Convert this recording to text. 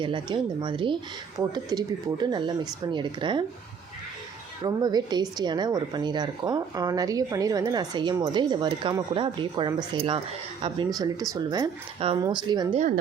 எல்லாத்தையும் இந்த மாதிரி போட்டு திருப்பி போட்டு நல்லா மிக்ஸ் பண்ணி எடுக்கிறேன். ரொம்பவே டேஸ்டியான ஒரு பன்னீராக இருக்கும். நிறைய பன்னீர் வந்து நான் செய்யும் போது இதை வறுக்காமல் கூட அப்படியே குழம்பு செய்யலாம் அப்படின்னு சொல்லிட்டு சொல்லுவேன். மோஸ்ட்லி வந்து அந்த